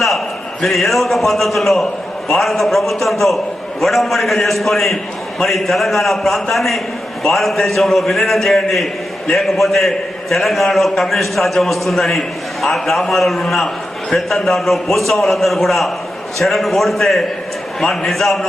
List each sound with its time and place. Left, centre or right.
0.6 s a man's voice: centre